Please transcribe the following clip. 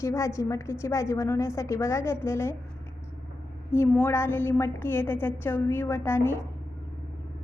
भाजी, मटकीची भाजी बनवण्यासाठी बघा घेतलेलं आहे. ही मोड आलेली मटकी आहे, त्याच्यात चवळी, वाटाणे.